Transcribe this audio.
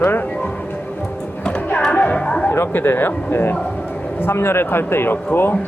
이렇게 되네요. 네. 3열에 탈 때 이렇고.